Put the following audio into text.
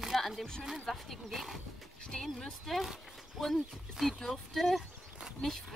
Hier an dem schönen saftigen Weg stehen müsste und sie dürfte mich